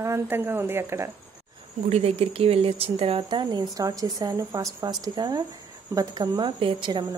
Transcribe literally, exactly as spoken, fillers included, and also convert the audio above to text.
ప్రశాంతంగా ఉంది అక్కడ. గుడి దగ్గరికి వెళ్ళి వచ్చిన తర్వాత నేను స్టార్ట్ చేశాను ఫాస్ట్ ఫాస్ట్గా బతుకమ్మ పేర్చడం.